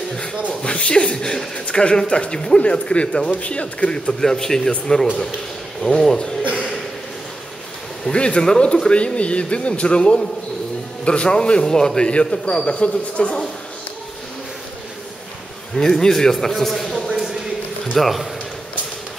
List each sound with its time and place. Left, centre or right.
0.1 s a sound: centre
0.7 s speech: left
4.2 s a man's voice: centre
6.4 s a sound: right
8.0 s a man's voice: left
15.7 s a man's voice: centre